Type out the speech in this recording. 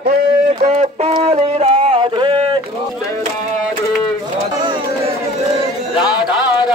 Gopal Radhe Radhe Radha.